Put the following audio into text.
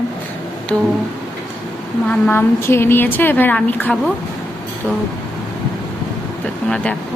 তো মামাম খেয়ে নিয়েছে, এবার আমি খাবো। তো তোমরা দেখো।